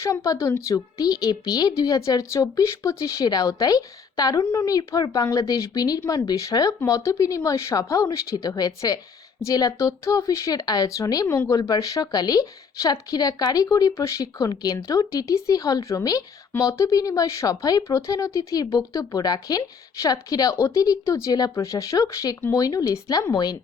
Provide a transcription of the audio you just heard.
সম্পাদন চুক্তি এপিএ 2024-25-এর আওতায় তারুণ্য নির্ভর বাংলাদেশ বিনির্মাণ বিষয়ক মতবিনিময় সভা অনুষ্ঠিত হয়েছে। জেলা তথ্য অফিসের আয়োজনে মঙ্গলবার সকালে সাতক্ষীরা কারিগরি প্রশিক্ষণ কেন্দ্র টিটিসি হল রুমে মতবিনিময় সভায় প্রধান অতিথির বক্তব্য রাখেন সাতক্ষীরা অতিরিক্ত জেলা প্রশাসক শেখ মইনুল ইসলাম মঈন।